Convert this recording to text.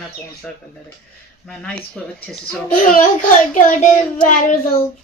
कौन सा कलर है। मैं ना इसको अच्छे से सॉफ्ट।